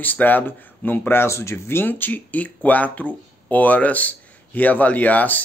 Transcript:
Estado, num prazo de 24 horas, reavaliasse.